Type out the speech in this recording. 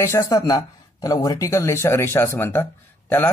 रेषा असतात ना, त्याला व्हर्टिकल रेषा असं म्हणतात. त्याला.